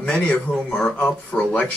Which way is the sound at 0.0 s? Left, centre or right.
Left.